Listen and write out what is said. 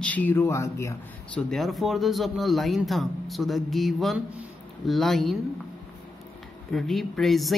0 आ गया। सो therefore जो अपना लाइन था, so the given line represent।